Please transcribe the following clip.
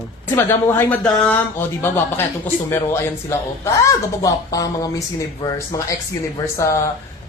Si Madam, oh, hi Madam. O, di ba, gwapa kaya itong customer, oh, ayan sila, oh. Ah, gwapa-gwapa, mga Miss Universe, mga ex-Universe sa.